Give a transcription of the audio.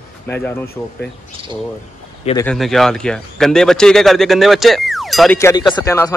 मैं जा रहा हूँ शॉप पे और ये देखें इसने क्या हाल किया है। गंदे बच्चे क्या कर दिया, गंदे बच्चे सारी क्यारी का सत्यानाश।